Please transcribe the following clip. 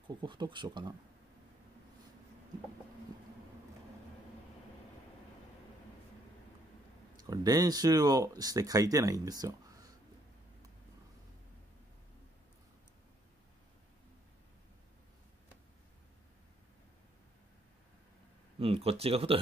ここ太くしようかな。これ練習をして書いてないんですよ。うん、こっちが太い。